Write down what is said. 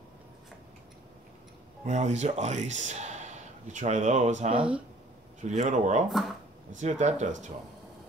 Well, these are ice. You try those, huh? Should we give it a whirl? Let's see what that does to them.